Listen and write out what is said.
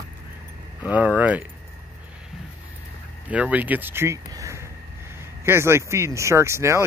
All right. Everybody gets a treat. You guys like feeding sharks and